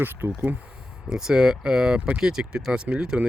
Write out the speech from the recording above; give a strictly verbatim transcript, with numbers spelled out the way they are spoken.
Штуку. Це е, пакетик п'ятнадцять мілілітрів.